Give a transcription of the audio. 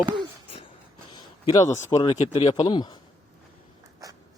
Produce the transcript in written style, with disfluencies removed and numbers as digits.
Biraz da spor hareketleri yapalım mı?